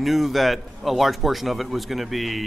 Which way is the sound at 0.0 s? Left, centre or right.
Centre.